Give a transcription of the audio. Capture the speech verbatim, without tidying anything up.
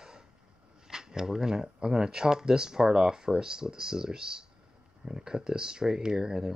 Yeah, we're gonna I'm gonna chop this part off first with the scissors. We're gonna cut this straight here, and then